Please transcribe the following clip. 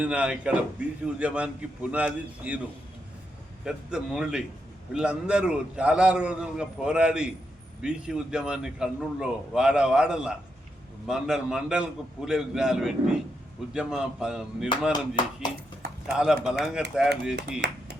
ఇక్కడ బీసీ ఉద్యమానికి పునాది సీను, పెద్ద మురళి, వీళ్ళందరూ చాలా రోజులుగా పోరాడి బీసీ ఉద్యమాన్ని కర్నూలులో వాడవాడల మండలకు పూలే విగ్రహాలు పెట్టి ఉద్యమ నిర్మాణం చేసి చాలా బలంగా తయారు చేసి.